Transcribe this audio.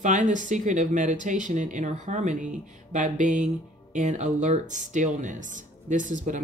Find the secret of meditation and inner harmony by being in alert stillness. This is what I'm